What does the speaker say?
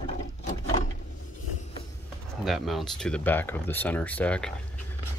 That mounts to the back of the center stack.